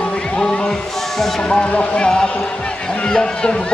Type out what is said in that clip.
Nick Romer, Sven van Baan, Lars van Haten en die Jans.